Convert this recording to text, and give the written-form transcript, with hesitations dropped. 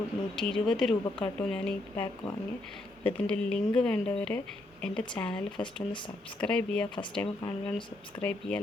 120 രൂപക്കാട്ടോ ഞാൻ ഈ പാക്ക് വാങ്ങിയത്. അപ്പോൾ ഇതിന്റെ ലിങ്ക് വേണ്ടവർ എന്റെ ചാനൽ ഫസ്റ്റ് ഒന്ന് സബ്സ്ക്രൈബ് ചെയ്യുക. ഫസ്റ്റ് ടൈം കാണുകയാണ് സബ്സ്ക്രൈബ് ചെയ്യുക.